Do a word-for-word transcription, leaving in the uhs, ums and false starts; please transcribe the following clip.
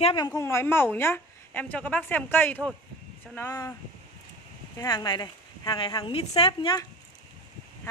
Em không nói màu nhá, em cho các bác xem cây thôi cho nó. Cái hàng này này, hàng này hàng mít xếp nhá.